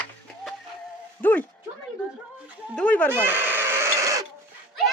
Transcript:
Дуй! Дуй, Варвара.